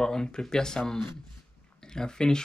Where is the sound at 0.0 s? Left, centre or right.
Centre.